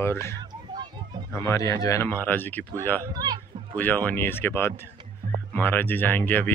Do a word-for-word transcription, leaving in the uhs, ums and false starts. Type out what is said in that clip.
और हमारे यहाँ जो है ना महाराज जी की पूजा पूजा होनी है, इसके बाद महाराज जी जाएंगे अभी।